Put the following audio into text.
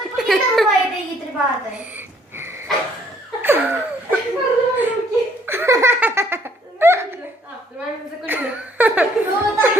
Коліна ви маєте її тримати. Тримай мене за коліно. Ну, так.